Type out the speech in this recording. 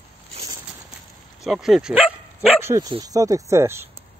Co krzyczysz? Co krzyczysz? Co ty chcesz?